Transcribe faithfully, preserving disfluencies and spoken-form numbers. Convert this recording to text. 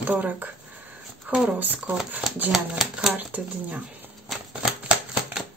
Wtorek, horoskop dzienny, karty dnia.